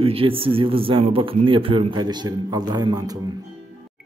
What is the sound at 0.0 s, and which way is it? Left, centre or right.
Speech, right.